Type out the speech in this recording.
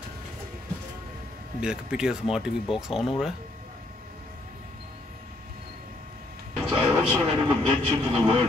देखिए PTL smart TV box on हो रहा है। I also had an objection to the word.